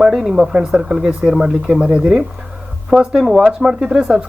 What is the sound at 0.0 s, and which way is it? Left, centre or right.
Speech, centre.